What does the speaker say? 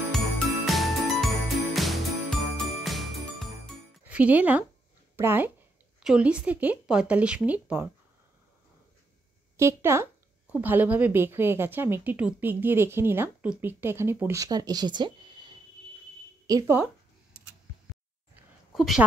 ফিরে এলাম প্রায় 40 থেকে 45 মিনিট পর। কেকটা খুব ভালোভাবে বেক হয়ে গেছে। আমি একটি টুথপিক দিয়ে দেখে নিলাম, টুথপিকটা এখানে পরিষ্কার এসেছে। এরপর খুব